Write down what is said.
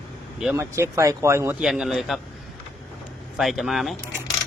เดี๋ยวมาเช็คไฟคอยหัวเทียนกันเลยครับ ไฟจะมาไหม